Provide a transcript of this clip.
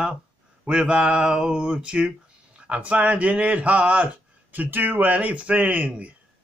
Without you, I'm finding it hard to do anything.